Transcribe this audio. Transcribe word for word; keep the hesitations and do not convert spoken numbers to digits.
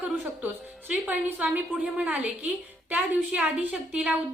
करू शकतोस. श्री पळणीस्वामी पुढे म्हणाले की त्या दिवशी आदिशक्तीला.